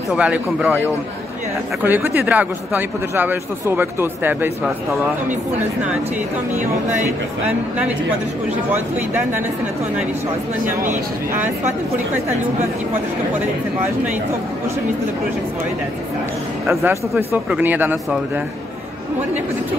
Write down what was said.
U velikom broju. A koliko ti je drago što te oni podržavaju, što su uvek tu uz tebe i sve ostalo? To mi puno znači, to mi je najveća podrška u životu i dan danas se na to najviše oslanjam i shvatam koliko je ta ljubav i podrška porodice važna i to pokušam isto da pružim svojoj deci sada. A zašto tvoj suprug nije danas ovde? Mora neko da čuva.